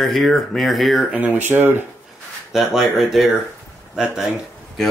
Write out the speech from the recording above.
Mirror here, mirror here, and then we showed that light right there, that thing.